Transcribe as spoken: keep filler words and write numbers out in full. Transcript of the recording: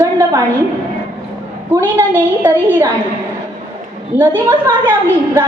उदंड पाणी, कुणी न नेई तरीही राणी. नदी मस्त मारते आपली.